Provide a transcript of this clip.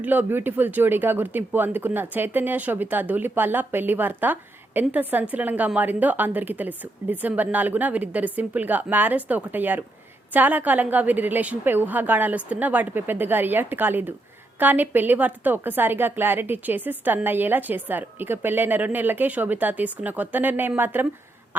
లో బ్యూటిఫుల్ జోడీగా గుర్తింపు అందుకున్న చైతన్య శోభిత ధూళిపాళ్ల పెళ్లి వార్త ఎంత సంచలనంగా మారిందో అందరికీ తెలుసు. డిసెంబర్ 4న వీరిద్దరు సింపుల్ గా మ్యారేజ్ తో ఒకటయ్యారు. చాలా కాలంగా వీరి రిలేషన్ పై ఊహాగానాలు వస్తున్నా వాటిపై పెద్దగా రియాక్ట్ కాలేదు. కానీ పెళ్లి వార్తతో ఒక్కసారిగా క్లారిటీ చేసి స్టన్ అయ్యేలా చేశారు. ఇక పెళ్లైన 2 నెలలకే శోభిత తీసుకున్న కొత్త నిర్ణయం మాత్రం.